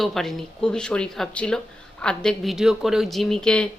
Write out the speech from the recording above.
পারিনি, খুবই শরীর খারাপ ছিল। অর্ধেক ভিডিও করে ওই জিমিকে।